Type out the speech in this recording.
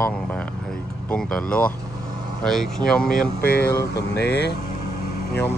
ងបាទហើយកំពុងតែលាស់ហើយខ្ញុំមានពេលទំនេរខ្ញុំ។